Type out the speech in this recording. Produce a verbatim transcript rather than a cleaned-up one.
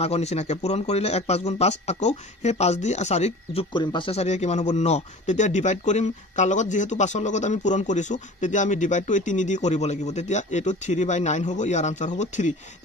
আগৰ নিচিনাকৈ পূৰণ কৰিলে এক পাঁচ গুণ পাঁচ, আকৌ সেই পাঁচ দি চাৰিক যোগ কৰিম, পাঁচে চাৰিয়ে কিমান হ'ব? ন। তেতিয়া ডিভাইড কৰিম কাৰ লগত? যিহেতু পাঁচৰ লগত আমি পূৰণ কৰিছোঁ, তেতিয়া আমি ডিভাইডটো এই তিনি দি কৰিব লাগিব। তেতিয়া এইটো থ্ৰী বাই নাইন হ'ব, ইয়াৰ আনচাৰ হ'ব থ্ৰী।